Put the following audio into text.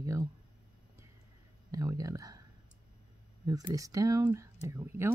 We go. Now we gotta move this down. There we go.